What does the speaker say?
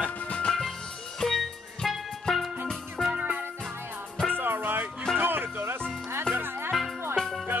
I think you're better at it than I am. That's all right. You're doing it though. That's right. That's the point. You gotta